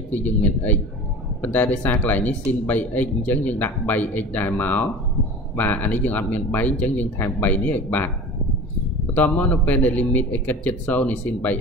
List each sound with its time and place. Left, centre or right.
0.1 s speech: left
9.1 s speech: left